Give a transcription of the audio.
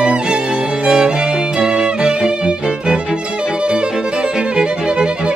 (no speech)